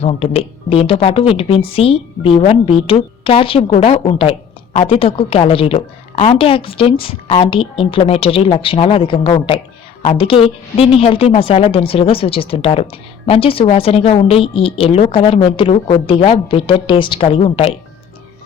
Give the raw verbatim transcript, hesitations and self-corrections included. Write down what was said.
ఉంటుంది. దీంతో పాటు vitamin C, B one, B two, calcium కూడా ఉంటాయి. అతి తక్కువ క్యాలరీలు, anti oxidants, anti inflammatory లక్షణాలు అధికంగా ఉంటాయి. అందుకే దీన్ని హెల్తీ మసాలా దినుసులుగా సూచిస్తుంటారు. మంచి సువాసనగా ఉండే ఈ ఎల్లో కలర్ మెంతులు కొద్దిగా బిటర్ టేస్ట్ కలిగి ఉంటాయి.